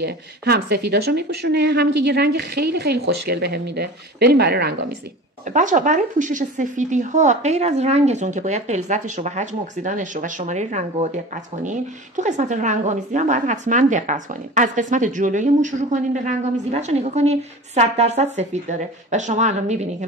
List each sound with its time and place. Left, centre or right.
0.0 s speech: right
12.2 s speech: right